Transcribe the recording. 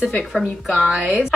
From you guys.